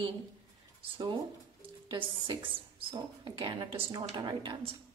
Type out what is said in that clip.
So it is 6. So again it is not a right answer.